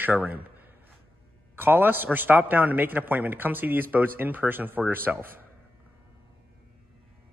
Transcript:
Showroom. Call us or stop down to make an appointment to come see these boats in person for yourself.